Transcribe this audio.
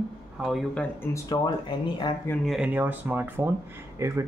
How you can install any app in your smartphone if it